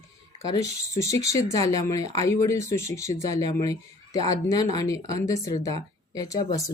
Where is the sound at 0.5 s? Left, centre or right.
Centre.